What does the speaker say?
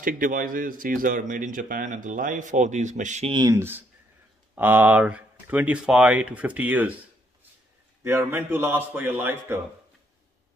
Devices, these are made in Japan, and the life of these machines are 25 to 50 years. They are meant to last for your lifetime.